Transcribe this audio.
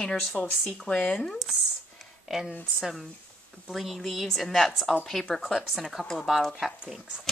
Containers full of sequins and some blingy leaves, and that's all paper clips and a couple of bottle cap things.